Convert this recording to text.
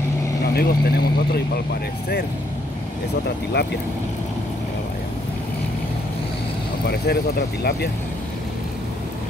Bueno, amigos, tenemos otro y al parecer es otra tilapia. Ya vaya. Al parecer es otra tilapia.